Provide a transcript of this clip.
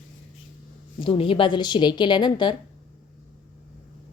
दोन्ही बाजूला शिलाई केल्यानंतर.